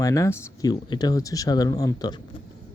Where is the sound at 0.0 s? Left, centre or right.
Centre.